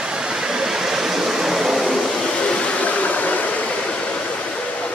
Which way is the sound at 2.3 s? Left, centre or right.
Left.